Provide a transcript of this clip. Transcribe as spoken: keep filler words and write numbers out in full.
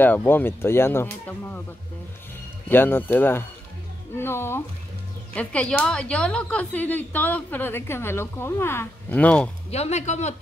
Vómito, ya no. Me tomo. Ya no te da. No. Es que yo, yo lo cocino y todo, pero de que me lo coma. No. Yo me como.